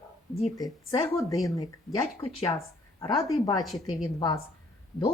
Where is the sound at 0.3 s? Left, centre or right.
Centre.